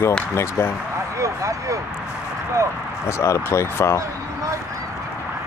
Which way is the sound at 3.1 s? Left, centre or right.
Left.